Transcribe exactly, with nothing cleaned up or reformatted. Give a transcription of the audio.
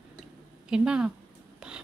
เห็นเปล่า